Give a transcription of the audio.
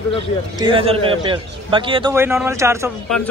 3000 रुपये का पेयर। बाकी ये तो वही नॉर्मल 400-500।